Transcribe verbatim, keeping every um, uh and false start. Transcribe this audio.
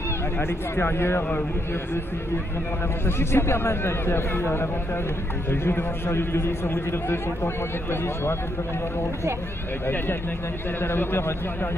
À l'extérieur, Woody of the Sea qui est en train de prendre l'avantage. C'est Superman qui a pris l'avantage juste devant Chariot de Ulysse. Woody of the Sea est en troisième position. Accompagné dans le Kalina qui est à la hauteur d'Imperial.